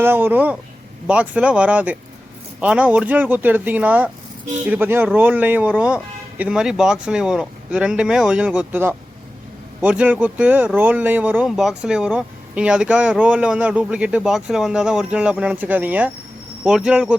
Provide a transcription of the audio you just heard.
தான் வரும், பாக்ஸில் வராது. ஆனால் ஒரிஜினல் கொத்து எடுத்திங்கன்னா இது பார்த்தீங்கன்னா ரோல்லையும் வரும், இது மாதிரி பாக்ஸ்லேயும் வரும். இது ரெண்டுமே ஒரிஜினல் கொத்து தான். ஒரிஜினல் கொத்து ரோல்லையும் வரும், பாக்ஸ்லேயும் வரும். நீங்கள் அதுக்காக ரோலில் வந்தால் டூப்ளிகேட்டு, பாக்ஸில் வந்தால் தான் ஒரிஜினல் அப்படின்னு நினச்சிக்காதீங்க. ஒரிஜினல் கொத்து.